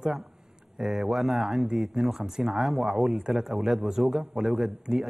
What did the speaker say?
وأنا عندي 52 عام وأعول 3 أولاد وزوجة، ولا يوجد لي.